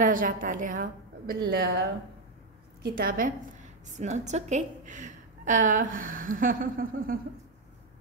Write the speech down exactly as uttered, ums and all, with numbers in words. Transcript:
راجعت عليها بالكتابة، بس انه it's okay. آه.